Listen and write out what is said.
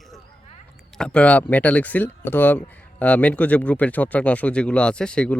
আপনারা মেটালেক্সিল অথবা মেনকোজেব গ্রুপের ছত্রাকনাশক যেগুলো আছে সেগুলো।